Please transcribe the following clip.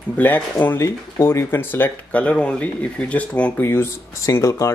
Black only, or you can select color only if you just want to use single card.